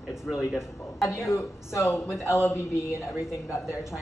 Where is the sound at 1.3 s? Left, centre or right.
Left.